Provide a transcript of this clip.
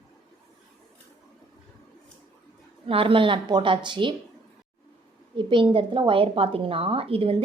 Normal not போட்டாச்சு. இப்போ இந்த இடத்துல ஒயர் பார்த்தீங்கன்னா இது வந்து